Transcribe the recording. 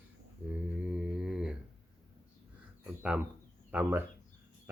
ตำตำมา